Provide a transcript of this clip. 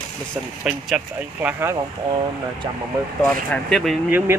បើសិនពេញចិត្តអីខ្លះហើយបងប្អូនចាំមកមើលផ្ទាល់បន្ថែមទៀតយើងមាន។